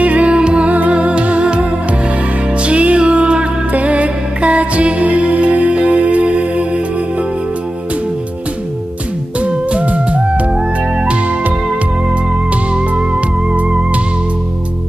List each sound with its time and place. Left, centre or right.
0.0 s music: right
9.4 s music: right
12.7 s music: right